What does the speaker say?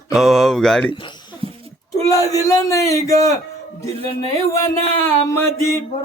हो हो गाडी. तुला दिलं नाही ग, दिलं नाही वनामधी.